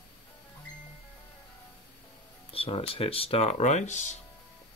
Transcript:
So let's hit start race.